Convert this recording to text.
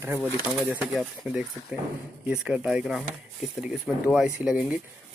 है वो दिखाऊंगा। जैसे कि आप इसमें देख सकते हैं, ये इसका डायग्राम है किस तरीके इसमें दो आईसी लगेंगी।